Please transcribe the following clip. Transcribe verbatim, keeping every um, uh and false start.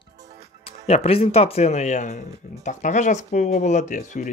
Иә, презентацияны, иә, тақтаға жазып қоюға болады, иә, сурет.